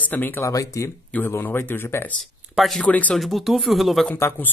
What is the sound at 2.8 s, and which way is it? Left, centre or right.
Speech, left.